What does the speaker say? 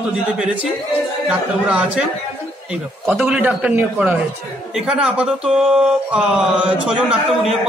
দিতে পেরেছি, ডাক্তারবাবুরা আছেন। এই ব্যাপার। কতগুলি ডাক্তার নিয়োগ করা হয়েছে? এখানে আপাতত 6 জন ডাক্তারবাবু নিয়োগ।